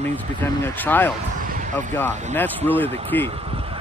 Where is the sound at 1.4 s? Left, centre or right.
Right.